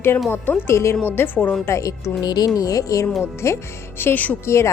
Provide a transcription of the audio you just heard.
এর মতন তেলের মধ্যে ফোড়নটা একটু নেড়ে নিয়ে এর মধ্যে সেই শুকিয়ে